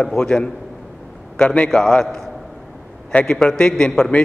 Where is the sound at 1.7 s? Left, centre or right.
Centre.